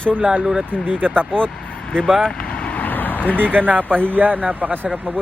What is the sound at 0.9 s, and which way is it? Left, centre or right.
Speech, right.